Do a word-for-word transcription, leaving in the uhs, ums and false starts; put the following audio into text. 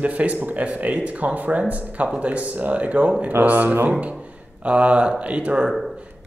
The Facebook F eight conference a couple days uh, ago? It was, I Uh, no. think, uh, eight or